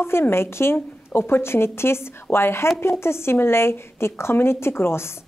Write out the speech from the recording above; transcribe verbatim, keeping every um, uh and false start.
Profit-making opportunities while helping to stimulate the community growth.